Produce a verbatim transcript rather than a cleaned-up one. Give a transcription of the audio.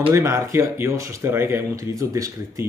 Mondo dei marchi io sosterrei che è un utilizzo descrittivo.